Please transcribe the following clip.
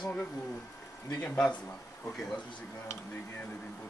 Son ke pou m te gen baz la. Ok. Baz mizik la, m te gen epi m.